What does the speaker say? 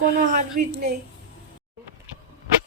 কোনো হার্টবিট নেই।